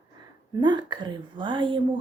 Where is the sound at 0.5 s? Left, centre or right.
Centre.